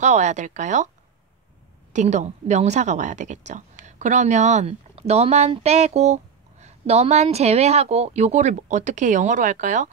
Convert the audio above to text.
와야 될까요? 딩동, 명사가 와야 되겠죠. 그러면 너만 빼고, 너만 제외하고, 요거를 어떻게 영어로 할까요?